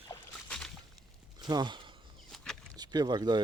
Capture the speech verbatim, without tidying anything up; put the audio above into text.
No, śpiewak daje.